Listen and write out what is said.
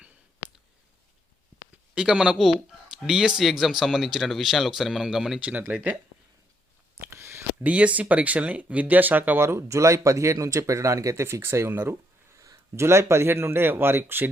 ఇక మనకు DSC exam సంబంధించిన విషయాలు ఒకసారి మనం గమనించినట్లయితే, డిఎస్సి పరీక్షల్ని విద్యాశాఖ వారు జూలై 17 నుంచే పెట్టడానికైతే ఫిక్స్ అయి ఉన్నారు. జూలై 17 నుండే వారి.